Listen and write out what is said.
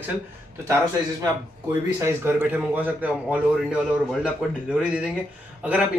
XL। तो चारों साइजेस में आप कोई भी साइज घर बैठे मंगवा सकते हो। हम all over India, all over world आपको डिलीवरी दे देंगे। अगर आप